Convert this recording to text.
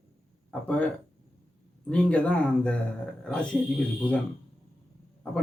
அப்போ நீங்கள் தான் அந்த ராசி அதிபதி புதன். அப்போ